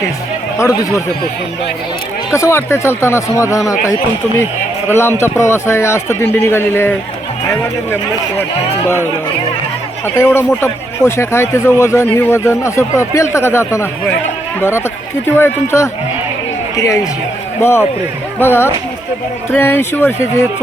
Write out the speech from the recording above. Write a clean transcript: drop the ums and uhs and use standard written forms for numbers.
38 वर्षापासून. बरं बरं. कसं वाटतंय चालताना समाधान? आता इथून तुम्ही आता लांबचा प्रवास आहे, आज तर दिंडी निघालेली आहे. बरं बरं बरं. आता एवढा मोठा पोशाख आहे, त्याचं वजन ही वजन असं पेलतं का जाताना? बरं, आता किती वय आहे तुमचं? 83. बापरे, बघा, 83 वर्षाचे.